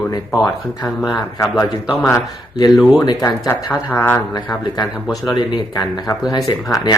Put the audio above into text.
ในปอดค่อนข้างมากนะครับเราจึงต้องมาเรียนรู้ในการจัดท่าทางนะครับหรือการทำ postural drainage กันนะครับเพื่อให้เสมหะเนี่ย